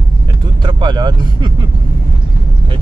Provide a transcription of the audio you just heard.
É tudo atrapalhado. É.